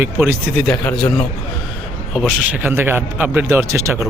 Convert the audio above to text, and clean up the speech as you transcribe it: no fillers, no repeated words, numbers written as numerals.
পরিস্থিতি দেখার জন্য অবশ্য সেখান থেকে আপডেট দেওয়ার চেষ্টা করব।